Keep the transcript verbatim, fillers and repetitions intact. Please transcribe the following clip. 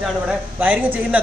ആണ് ഇവിടെ വയറിങ് ചെയ്യുന്നത്.